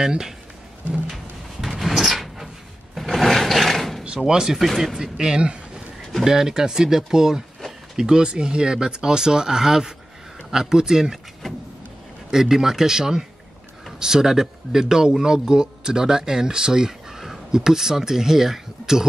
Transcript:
End. So once you fit it in, then you can see the pole, it goes in here, but also I put in a demarcation so that the door will not go to the other end. So you put something here to